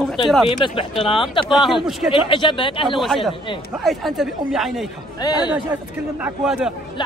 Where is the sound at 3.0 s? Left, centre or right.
Centre.